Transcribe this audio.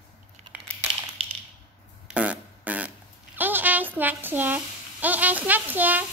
AI Snack here. AI Snack here.